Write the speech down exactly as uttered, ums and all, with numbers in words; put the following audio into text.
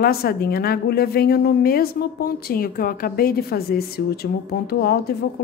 Laçadinha na agulha, venho no mesmo pontinho que eu acabei de fazer esse último ponto alto e vou